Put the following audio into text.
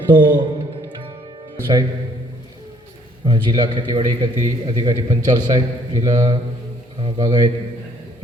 તો સાહેબ, જિલ્લા ખેતીવાડી અધિકારી પંચાલ સાહેબ, જિલ્લા બાગાયત.